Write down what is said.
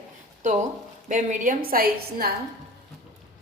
તો બે મીડિયમ સાઇઝના.